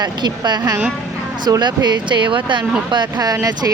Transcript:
Khippāhaṃ sulabhe ceva taṇhupādānachedanaṃ.